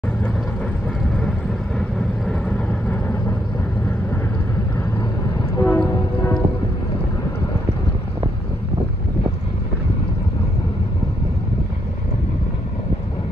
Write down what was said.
(no speech)